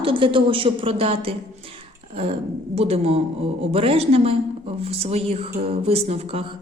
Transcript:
Для того, щоб продати. Будемо обережними в своїх висновках.